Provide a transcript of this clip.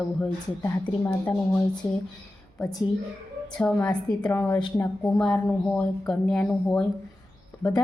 હોય છે, ધાત્રી માતાનું હોય છે, પછી 6 માસથી 3 વર્ષના કુમારનું હોય, કન્યાનું હોય, બધા.